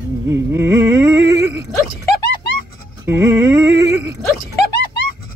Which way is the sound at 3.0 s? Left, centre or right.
Centre.